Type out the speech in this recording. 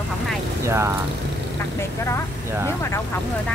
Phộng này. Dạ. Đặc biệt cái đó. Dạ. Nếu mà đậu phộng người ta.